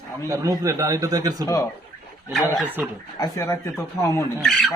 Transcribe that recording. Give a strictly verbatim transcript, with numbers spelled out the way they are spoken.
কারণ উপরে এটা এটা তো একের ছোট, এটা একের ছোট। আজকে রাতে তো খাওয়া মনে।